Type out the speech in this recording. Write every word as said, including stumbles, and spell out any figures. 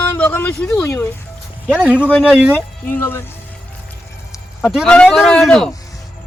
બોકરમાં શું શું હોય? કેને છૂટું કરીને આવ્યું છે? ઈ ખબર. આ તે તો લઈ ગયું છૂટું.